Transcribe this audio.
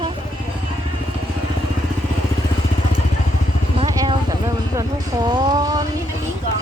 มาแอ่วกั๋นเน่อเปื้อนๆ ทุกคน